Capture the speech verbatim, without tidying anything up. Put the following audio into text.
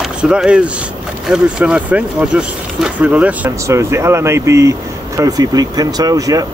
So that is everything, I think. I'll just flip through the list. And so is the L N A B Kofi Bleak Pintails, yep.